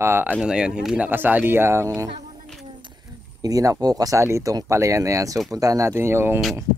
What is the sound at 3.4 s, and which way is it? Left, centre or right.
Speech, right.